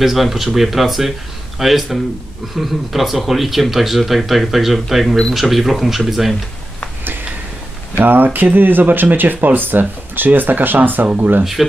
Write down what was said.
Wyzwań, potrzebuję pracy, a jestem pracoholikiem, także tak jak mówię, muszę być w ruchu, muszę być zajęty. A kiedy zobaczymy Cię w Polsce? Czy jest taka szansa w ogóle?